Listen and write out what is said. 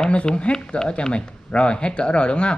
Nó xuống hết cỡ cho mình. Rồi hết cỡ rồi đúng không?